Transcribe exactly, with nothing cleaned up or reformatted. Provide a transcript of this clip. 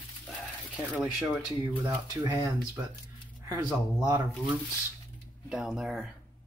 I can't really show it to you without two hands, but there's a lot of roots down there.